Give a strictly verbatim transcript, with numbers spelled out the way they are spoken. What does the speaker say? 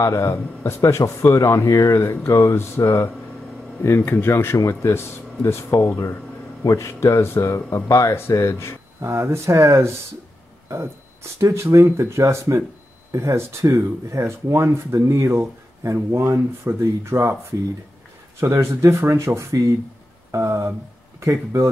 A, a special foot on here that goes uh, in conjunction with this, this folder, which does a, a bias edge. Uh, this has a stitch length adjustment. It has two. It has one for the needle and one for the drop feed. So there's a differential feed uh, capability.